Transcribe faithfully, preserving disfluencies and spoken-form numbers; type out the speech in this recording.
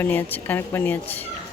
பண்ணியாச்சு, கனெக்ட் பண்ணியாச்சு.